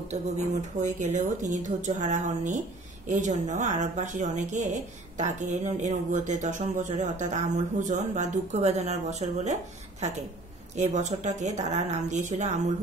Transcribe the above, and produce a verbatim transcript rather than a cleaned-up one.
বক্তব্য বিমুখ হয়ে গেলেও তিনি ধৈর্য হারা হননি। এই জন্য আরববাসীর অনেকে তাকে নবুয়তের দশম বছরে অর্থাৎ আমুল হুজন বা দুঃখ বেদনার বছর বলে থাকে। এই বছরটাকে তারা নাম দিয়েছিল আমুল।